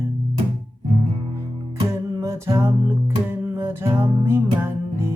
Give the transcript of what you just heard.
ขึ้นมาทำลุกขึ้นมาทำให้มันดี